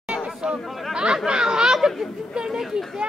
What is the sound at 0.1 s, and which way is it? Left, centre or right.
Chatter, centre.